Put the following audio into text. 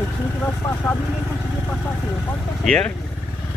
Se não tivesse passado, ninguém conseguia passar aqui. Não pode passar. E era?